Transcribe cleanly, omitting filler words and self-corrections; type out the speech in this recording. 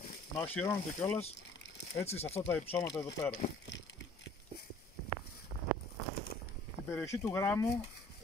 Να οχυρώνονται κιόλας έτσι σε αυτά τα υψώματα εδώ πέρα. Την περιοχή του γράμμου.